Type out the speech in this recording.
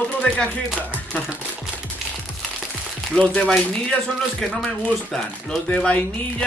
Otro de cajeta. Los de vainilla son los que no me gustan. Los de vainilla.